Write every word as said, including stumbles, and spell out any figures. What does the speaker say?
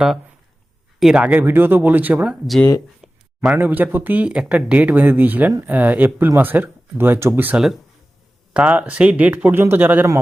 এর আগের ভিডিওতেও বলেছি আমরা যে মাননীয় বিচারপতি একটা ডেট বেঁধে দিয়েছিলেন এপ্রিল মাসের দু হাজার চব্বিশ সালের। তা সেই ডেট পর্যন্ত যারা যারা।